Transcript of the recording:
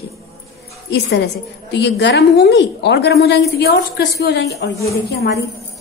इस तरह से। तो ये गर्म होंगी और गर्म हो जाएंगी तो ये और क्रिस्पी हो जाएंगी। और ये देखिए हमारी।